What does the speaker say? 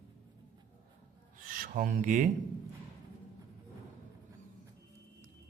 সঙ্গে।